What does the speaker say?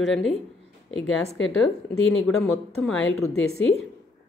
చూడండి ఈ గ్యాస్కెట్, దీన్ని కూడా మొత్తం ఆయిల్ రుద్దేసి.